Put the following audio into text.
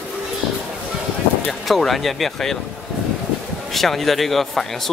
呀，骤然间变黑了，相机的这个反应速。